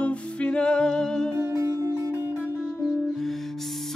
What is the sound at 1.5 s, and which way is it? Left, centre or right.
Music, right.